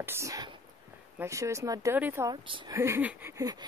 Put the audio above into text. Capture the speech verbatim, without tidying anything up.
Make sure it's not dirty thoughts.